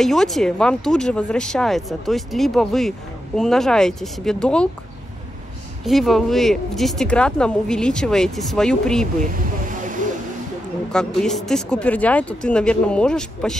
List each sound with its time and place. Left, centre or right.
0.0 s speech: centre
5.9 s speech: centre
9.7 s a sound: right
11.1 s speech: centre